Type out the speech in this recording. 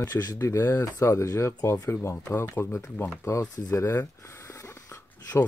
Çeşidiyle sadece Kuaför Bank'ta, Kozmetik Bank'ta sizlere şok.